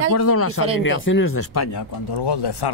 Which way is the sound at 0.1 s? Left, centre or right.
Left.